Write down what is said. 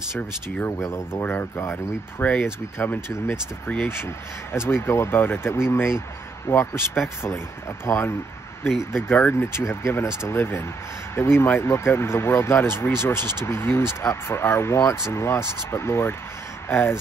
Service to your will, O Lord our God. And we pray as we come into the midst of creation, as we go about it, that we may walk respectfully upon the garden that you have given us to live in, that we might look out into the world not as resources to be used up for our wants and lusts, but, Lord, as